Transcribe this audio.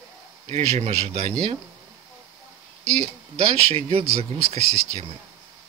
Режим ожидания. И дальше идет загрузка системы.